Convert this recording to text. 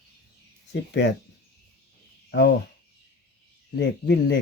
18 เอาเลขวินเลข